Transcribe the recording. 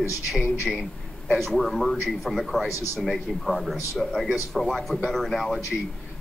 Is changing as we're emerging from the crisis and making progress. I guess, for lack of a better analogy,